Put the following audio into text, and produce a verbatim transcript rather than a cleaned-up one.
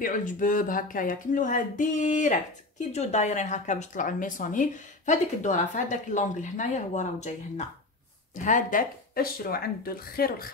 يبيعوا الجبوب هكايا، كملوها direct. كي تجو دايرين هكا باش تطلعوا ال Meissonier، في هذيك الدورة، في هذاك l'angle هنايا، هو راه جاي هنا. هذاك اشرو عنده الخير والخير.